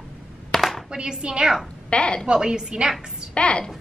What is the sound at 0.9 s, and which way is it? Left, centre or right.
Speech, centre.